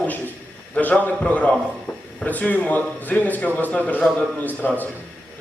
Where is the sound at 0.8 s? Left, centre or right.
Left.